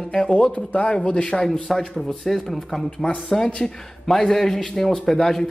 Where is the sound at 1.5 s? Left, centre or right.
Centre.